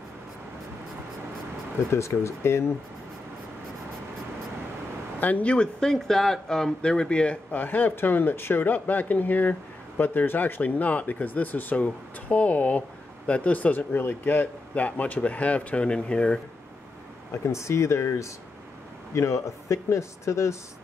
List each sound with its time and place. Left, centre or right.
1.9 s speech: left
5.2 s speech: left
5.8 s speech: centre
7.5 s speech: left
17.3 s speech: left